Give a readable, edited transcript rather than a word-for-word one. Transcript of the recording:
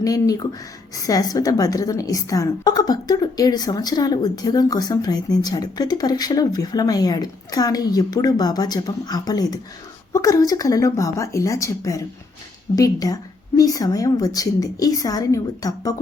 నేను నీకు శాశ్వత భద్రతను ఇస్తాను. ఒక భక్తుడు 7 సంవత్సరాలు ఉద్యోగం కోసం ప్రయత్నించాడు. ప్రతి పరీక్షలో విఫలమయ్యాడు. కానీ ఎప్పుడూ బాబా జపం ఆపలేదు. ఒకరోజు కలలో బాబా ఇలా చెప్పారు, బిడ్డ, నీ సమయం వచ్చింది. ఈసారి నువ్వు తప్పకుండా.